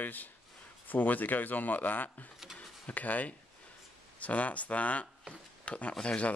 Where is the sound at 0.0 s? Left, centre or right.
Left.